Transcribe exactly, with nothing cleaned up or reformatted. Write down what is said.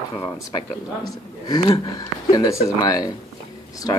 Provence Spectrum. And this is my Star.